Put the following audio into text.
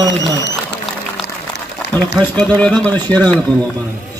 Mana Qashqadaryodan mana Sherali polvon mana.